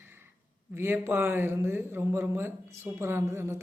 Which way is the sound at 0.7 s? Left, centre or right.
Right.